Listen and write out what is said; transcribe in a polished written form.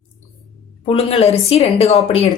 புழுங்கல் அரிசி 2 காப்படி.